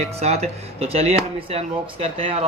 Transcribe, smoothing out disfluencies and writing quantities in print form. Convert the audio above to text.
एक साथ। तो चलिए हम इसे अनबॉक्स करते हैं। और